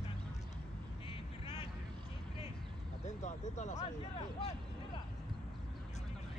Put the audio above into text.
Atento, atento a la salida.